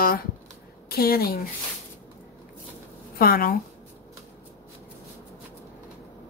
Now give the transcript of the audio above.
canning funnel.